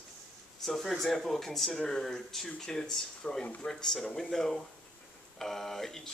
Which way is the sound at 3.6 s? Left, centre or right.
Centre.